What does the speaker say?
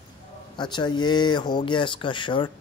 अच्छा, ये हो गया इसका शर्ट।